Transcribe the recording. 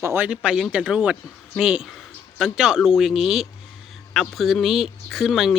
ป้าอ้อยนี่ไปยังจะรวด นี่ ต้องเจาะรูอย่างนี้ เอาพื้นนี้ขึ้นมา